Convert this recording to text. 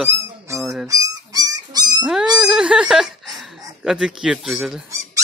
हजुर, कति क्युट रहेछ त।